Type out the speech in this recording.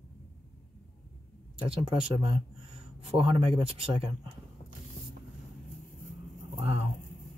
That's impressive, man. 400 megabits per second. Wow.